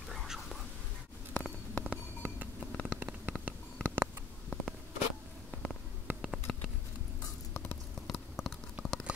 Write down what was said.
Planche en bois.